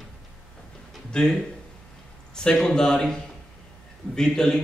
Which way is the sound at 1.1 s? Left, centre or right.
Centre.